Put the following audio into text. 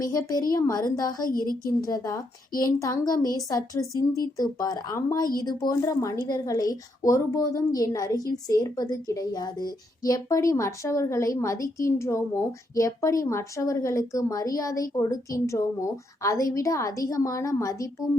மிகப்பெரிய மருந்தாக இருக்கின்றதா? என் தங்கமே, சற்று சிந்தித்துப் பார். அம்மா இது போன்ற மனிதர்களை ஒருபோதும் என் அருகில் சேர்ப்பது கிடையாது. எப்படி மற்றவர்களை மதிக்கின்றோமோ, எப்படி மற்றவர்களுக்கு மரியாதை கொடுக்கின்றோமோ, அதைவிட அதிகமான மதிப்பும்.